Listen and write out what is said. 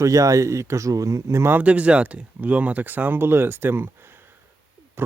Я і кажу, не мав де взяти. Вдома так само були з тим.